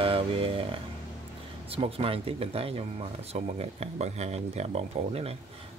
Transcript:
វាស្មុគស្មាញបន្តិច ប៉ុន្តែខ្ញុំសូមបង្ហាញប្រាប់បងប្អូននេះណា។